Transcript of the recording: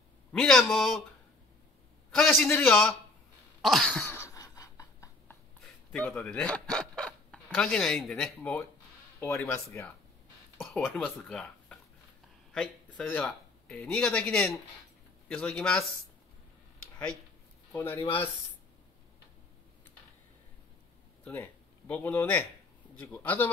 みんなもう悲しんでるよ。ってことでね、関係ないんでね、もう終わりますが、はい、それでは、新潟記念予想いきます。はい、こうなります。とね、僕のね、塾、アド